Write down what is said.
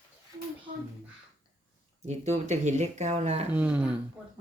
ยูทูบจะเห็นเลข 9 ละ